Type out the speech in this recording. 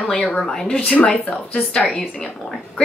A reminder to myself to start using it more.